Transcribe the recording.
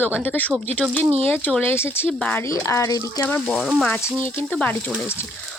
দোকান থেকে সবজি টবজি নিয়ে চলে এসেছি বাড়ি। আর এদিকে আমার বড় মাছ নিয়ে কিন্তু বাড়ি চলে এসেছি।